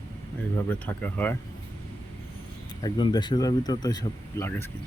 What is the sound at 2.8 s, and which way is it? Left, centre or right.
Speech, centre.